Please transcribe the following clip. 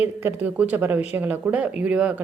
கேட்கறதுக்கு கூச்சப்படுற விஷயங்களை கூட வீடியோவாக.